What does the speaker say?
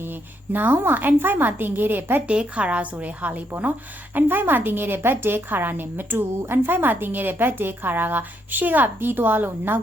Noun မှာ N5 မှာသင်ခဲ့တဲ့ ဘတ်တဲခါရဆိုတဲ့ဟာလေးပေါ့နော်။ N5 မှာသင်ခဲ့တဲ့ ဘတ်တဲခါရနဲ့မတူဘူး။ N5 မှာသင်ခဲ့တဲ့ ဘတ်တဲခါရကရှေ့ကပြီးသွားလို့နောက်